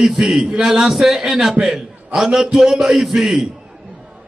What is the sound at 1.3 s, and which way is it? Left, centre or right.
A man's voice, centre.